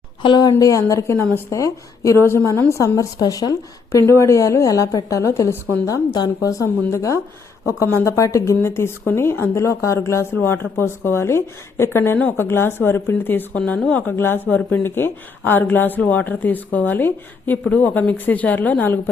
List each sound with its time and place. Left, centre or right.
0.2 s speech: left
0.6 s a woman's voice: left
4.0 s speech: left
5.8 s a woman's voice: left
9.6 s speech: left
13.6 s speech: centre
14.2 s speech: left